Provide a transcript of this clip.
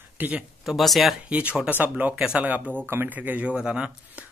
ठीक है। तो बस यार ये छोटा सा ब्लॉग कैसा लगा आप लोगों को कमेंट करके जो बताना।